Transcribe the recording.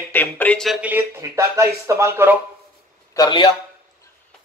Temperature के लिए theta का इस्तेमाल करो, कर लिया।